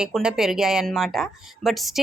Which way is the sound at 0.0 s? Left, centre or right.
Centre.